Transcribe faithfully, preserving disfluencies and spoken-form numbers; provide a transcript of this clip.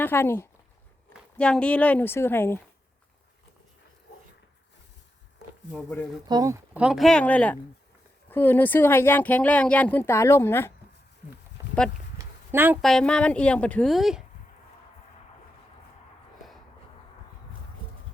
นะคะนี่ อย่างดีเลยหนูซื้อให้นี่ บ่ได้ ของของแพงเลยแหละ คือหนูซื้อให้ย่างแข็งแรงย่านคุณตาล่มนะ ปัด นั่งไปมามันเอียงปะถือ